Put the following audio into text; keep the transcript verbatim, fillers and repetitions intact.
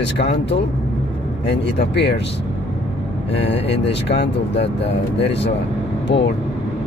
Scan tool, and it appears uh, in the scan tool that uh, there is a fault.